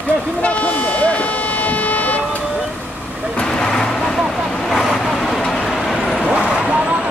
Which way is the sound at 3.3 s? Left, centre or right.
Centre.